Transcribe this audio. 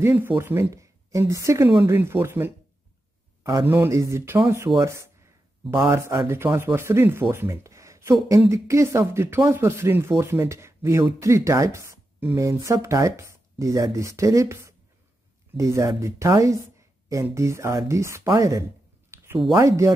Reinforcement, and the second one reinforcement are known as the transverse bars or the transverse reinforcement. So in the case of the transverse reinforcement, we have three types, main subtypes. These are the stirrups, these are the ties, and these are the spiral. So why they are